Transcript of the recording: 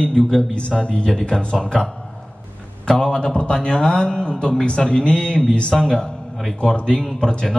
Juga bisa dijadikan soundcard. Kalau ada pertanyaan untuk mixer ini bisa nggak recording per channel?